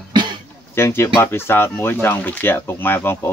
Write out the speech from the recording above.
ចឹងជាបទពិសោធន៍មួយចង់បញ្ជាក់ពុកម៉ែបងប្អូន។